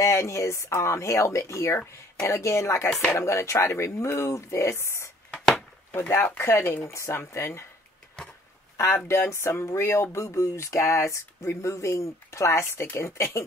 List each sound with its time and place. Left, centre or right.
0.0 s speech: left
2.9 s speech: centre
3.2 s speech: left
5.3 s a sound: centre
5.9 s speech: left
8.2 s a sound: centre
8.7 s speech: left